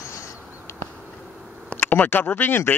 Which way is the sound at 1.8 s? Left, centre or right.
Left.